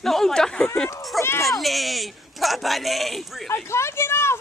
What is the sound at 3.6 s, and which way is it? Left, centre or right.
Speech, left.